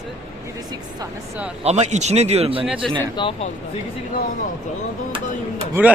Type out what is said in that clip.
7-8 tane sığar. Ama içine diyorum ben, içine. İçine desek daha fazla. 8 8 16. 16 16 24. Burak.